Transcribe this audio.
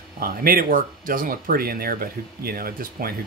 I made it work. Doesn't look pretty in there, but who, you know, at this point, who